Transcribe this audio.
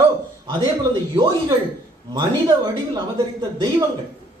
அதே போல இந்த யோகிகள் மனித வடிவில் அவதரித்த தெய்வங்கள்.